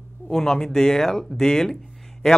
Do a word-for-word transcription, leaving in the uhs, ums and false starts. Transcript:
O nome dele, dele.